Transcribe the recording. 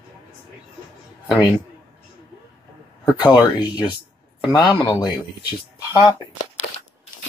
I mean, her color is just phenomenal lately. It's just popping.